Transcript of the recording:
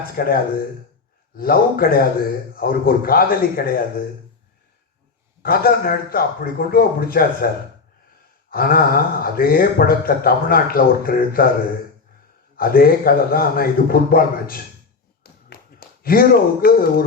கிடையாது, லவ் கிடையாது, அவருக்கு ஒரு காதலி கிடையாது. கதை எடுத்து அப்படி கொண்டு போய் பிடிச்சார் சார். ஆனால் அதே படத்தை தமிழ்நாட்டில் ஒருத்தர் எடுத்தார், அதே கதை தான், ஆனால் இது ஃபுட்பால் மேட்ச். ஹீரோவுக்கு ஒரு